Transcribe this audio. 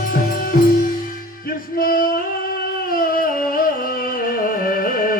Krishna.